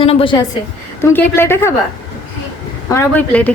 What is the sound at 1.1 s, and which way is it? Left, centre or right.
Speech, centre.